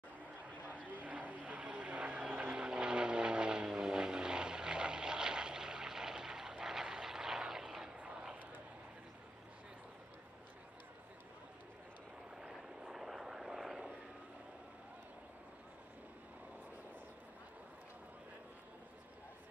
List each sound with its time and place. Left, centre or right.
0.9 s vehicle: right
2.5 s vehicle: right
7.9 s vehicle: right
12.4 s vehicle: centre